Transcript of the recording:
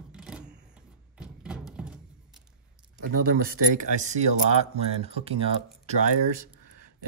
Another mistake I see a lot when hooking up dryers